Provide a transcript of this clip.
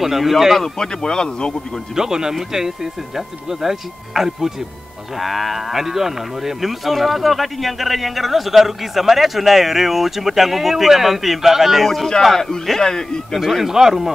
Portable yakazoziva kupiko ndimo. Ndogona muita yese yese just because ari portable. Handidi vanhu vanorema. Nemusoro wako wakati nyangara nyangara unozokarukisa mari yacho nayo herewo uchimbotanga umbopfeka mapemba akadai. Inzwa varume.